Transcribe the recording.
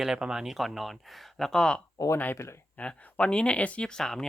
อะไรประมาณนี้ก่อนนอน แล้วก็overnight ไปเลยนะ วันนี้เนี่ย S23 เนี่ย